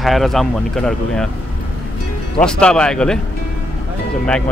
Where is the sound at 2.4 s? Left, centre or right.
Centre.